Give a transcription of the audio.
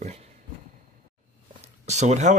So with how